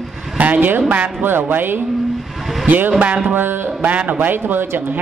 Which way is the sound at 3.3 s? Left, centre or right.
Right.